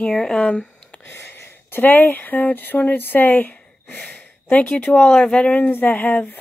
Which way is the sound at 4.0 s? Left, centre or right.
Centre.